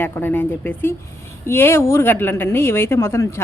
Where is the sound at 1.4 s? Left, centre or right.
Left.